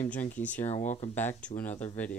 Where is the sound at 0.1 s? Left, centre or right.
Centre.